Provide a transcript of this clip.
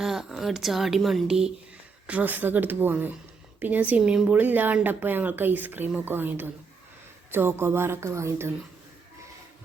ചാടി മണ്ടി ഡ്രസ്സൊക്കെ എടുത്ത് പോന്ന്. പിന്നെ സ്വിമ്മിങ് പൂളില്ല കണ്ടപ്പോൾ ഞങ്ങൾക്ക് ഐസ്ക്രീമൊക്കെ വാങ്ങി തന്നു, ചോക്കോബാറൊക്കെ വാങ്ങി തന്നു.